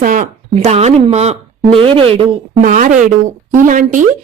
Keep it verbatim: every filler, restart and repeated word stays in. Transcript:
దానిమ్మ, నేరేడు, మారేడు ఇలాంటి.